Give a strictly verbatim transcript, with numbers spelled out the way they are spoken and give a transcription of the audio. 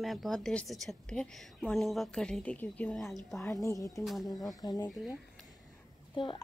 मैं बहुत देर से छत पे मॉर्निंग वॉक कर रही थी क्योंकि मैं आज बाहर नहीं गई थी मॉर्निंग वॉक करने के लिए। तो।